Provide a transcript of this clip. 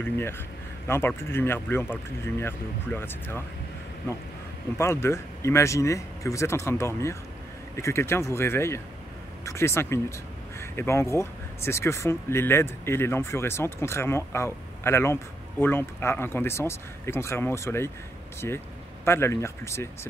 Lumière. Là, on parle plus de lumière bleue, on parle plus de lumière de couleur, etc. Non, on parle de, imaginez que vous êtes en train de dormir et que quelqu'un vous réveille toutes les 5 minutes. Et ben en gros, c'est ce que font les LED et les lampes fluorescentes, contrairement à la lampe, aux lampes à incandescence et contrairement au soleil qui est pas de la lumière pulsée, c'est